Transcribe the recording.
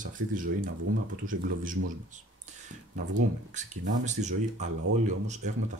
Σε αυτή τη ζωή να βγούμε από τους εγκλωβισμούς μας. Να βγούμε. Ξεκινάμε στη ζωή, αλλά όλοι όμως έχουμε τα